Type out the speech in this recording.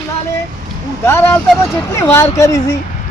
લાલે ઉધાર આલતા તો કેટલી વાર કરી છે.